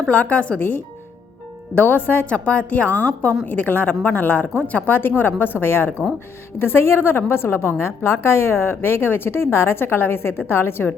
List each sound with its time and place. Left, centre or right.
0.1 s a woman's voice: left
1.7 s a woman's voice: left
2.3 s a woman's voice: left
3.4 s a woman's voice: left